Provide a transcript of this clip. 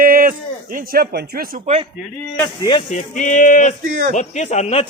325 रुपये, 30, 30, 31, 32, अण्णा.